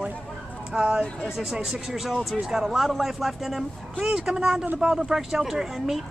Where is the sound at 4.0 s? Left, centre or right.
Centre.